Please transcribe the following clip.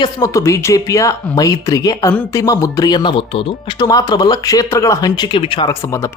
ಮತ್ತು ಬಿಜೆಪಿಯ ಮೈತ್ರಿಗೆ ಅಂತಿಮ ಮುದ್ರೆಯನ್ನ ಒತ್ತೋದು. ಅಷ್ಟು ಮಾತ್ರವಲ್ಲ, ಕ್ಷೇತ್ರಗಳ ಹಂಚಿಕೆ ವಿಚಾರಕ್ಕೆ ಸಂಬಂಧಪಟ್ಟ.